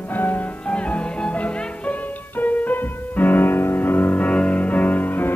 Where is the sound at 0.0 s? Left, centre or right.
Left.